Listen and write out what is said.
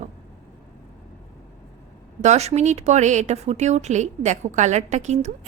10 minute পরে এটা ফুটে উঠলেই দেখো কালারটা কিন্তু